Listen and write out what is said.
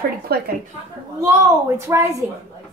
Pretty quick. Whoa, it's rising.